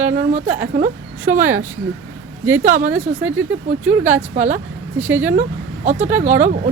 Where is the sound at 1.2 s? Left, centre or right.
Centre.